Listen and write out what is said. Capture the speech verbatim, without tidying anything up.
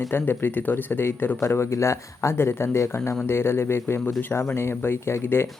ತಂದೆ ಪ್ರೀತಿ ತೋರಿಸದೇ ಇದ್ದರೂ ಪರವಾಗಿಲ್ಲ, ಆದರೆ ತಂದೆಯ ಕಣ್ಣ ಮುಂದೆ ಇರಲೇಬೇಕು ಎಂಬುದು ಶ್ರಾವಣಿಯ ಬಯಕೆಯಾಗಿದೆ.